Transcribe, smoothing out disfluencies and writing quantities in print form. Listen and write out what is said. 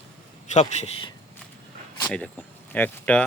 সব শেষ। এই দেখুন একটা।